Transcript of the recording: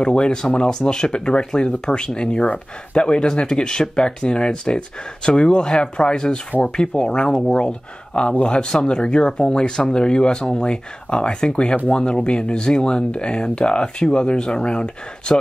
It away to someone else, and they'll ship it directly to the person in Europe. That way it doesn't have to get shipped back to the United States. So we will have prizes for people around the world. We'll have some that are Europe only, some that are US only. I think we have one that'll be in New Zealand and a few others around. So